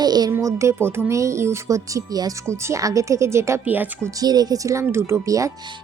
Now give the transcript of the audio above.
এর মধ্যে প্রথমেই ইউজ করছি পেঁয়াজ কুচি। আগে থেকে যেটা পেঁয়াজ কুচিয়ে রেখেছিলাম দুটো পেঁয়াজ।